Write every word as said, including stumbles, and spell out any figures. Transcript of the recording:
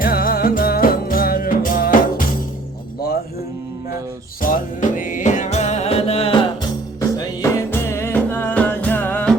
Yananlar var. Allahümme salli ala seyyidina ya.